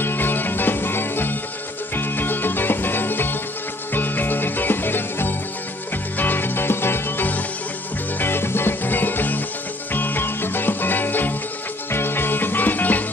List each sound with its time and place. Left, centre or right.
0.0 s music: left